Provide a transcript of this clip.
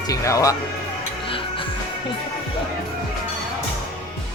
จริงแล้วอะ